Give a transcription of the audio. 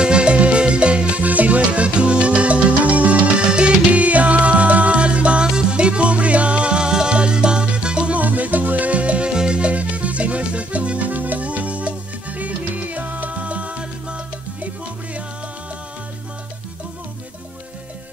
Si no estás tú. Y mi alma, mi pobre alma, cómo me duele si no estás tú. Y mi alma, mi pobre alma, cómo me duele.